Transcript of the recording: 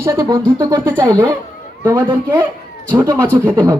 সাথে বন্ধুত্ব করতে চাইলে তোমাদেরকে ছোট মাছও খেতে হবে।